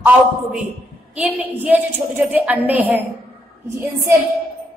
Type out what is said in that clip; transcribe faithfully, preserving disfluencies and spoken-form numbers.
out to be. इन ये जो छोटे छोटे अंडे हैं, इनसे।